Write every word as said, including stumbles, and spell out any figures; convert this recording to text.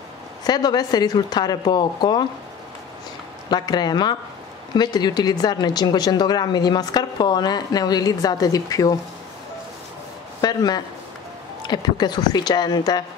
Se dovesse risultare poco la crema, invece di utilizzarne cinquecento grammi di mascarpone ne utilizzate di più. Per me è più che sufficiente.